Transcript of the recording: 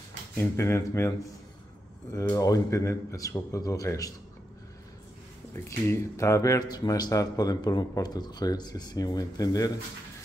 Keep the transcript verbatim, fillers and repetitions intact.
Independentemente, ou independente, peço desculpa, do resto. Aqui está aberto, mais tarde podem pôr uma porta de correr, se assim o entenderem.